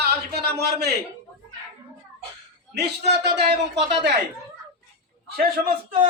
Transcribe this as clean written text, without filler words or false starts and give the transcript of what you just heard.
আসবে না মর্মে নিশ্চয়তা দেয় এবং কথা দেয়, সে সমস্ত।